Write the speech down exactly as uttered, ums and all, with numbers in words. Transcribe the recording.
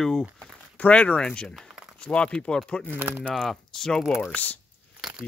Predator engine, which a lot of people are putting in uh, snowblowers.